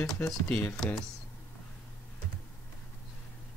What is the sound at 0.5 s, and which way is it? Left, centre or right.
Speech, left.